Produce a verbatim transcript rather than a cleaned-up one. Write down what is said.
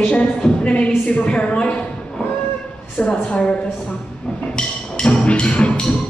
And it made me super paranoid. So that's how I wrote this song.